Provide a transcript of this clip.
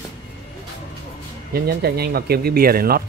Nhấn nhấn chạy nhanh vào kiếm cái bìa để lót.